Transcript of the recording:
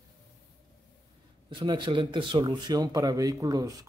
Es una excelente solución para vehículos.